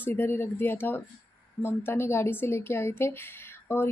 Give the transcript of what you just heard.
इधर ही रख दिया था, ममता ने गाड़ी से लेके आए थे। और।